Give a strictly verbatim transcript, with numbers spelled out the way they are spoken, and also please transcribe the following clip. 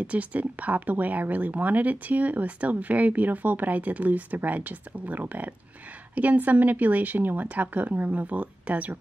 It just didn't pop the way I really wanted it to. It was still very beautiful, but I did lose the red just a little bit. Again, some manipulation, you'll want top coat and removal. It does